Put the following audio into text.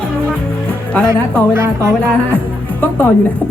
อะไรนะ ต่อเวลาต่อเวลาฮะ ต้องต่ออยู่แล้ว